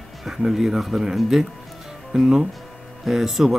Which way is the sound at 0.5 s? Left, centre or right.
Centre.